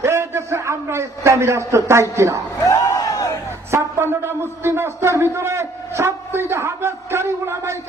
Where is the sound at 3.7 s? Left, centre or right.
Right.